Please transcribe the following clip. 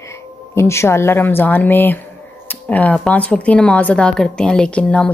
इंशाअल्लाह रमज़ान में 5 वक्त की नमाज़ अदा करते हैं, लेकिन ना।